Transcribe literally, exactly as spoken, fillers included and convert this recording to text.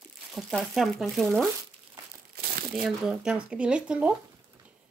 Kostar femton kronor. Det är ändå ganska billigt ändå.